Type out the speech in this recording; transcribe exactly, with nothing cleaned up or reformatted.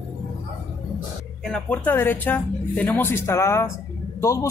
En la puerta derecha tenemos instaladas dos